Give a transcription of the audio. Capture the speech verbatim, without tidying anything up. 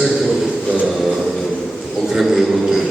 Сектор е, окремої роти.